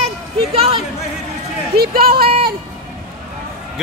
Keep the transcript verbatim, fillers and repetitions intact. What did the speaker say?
Keep going. Keep going.